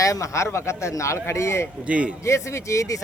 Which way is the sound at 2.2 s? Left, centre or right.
Left.